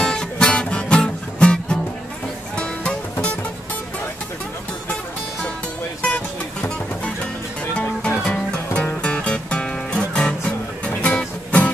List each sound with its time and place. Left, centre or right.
0.0 s music: centre
6.0 s music: left
8.4 s music: centre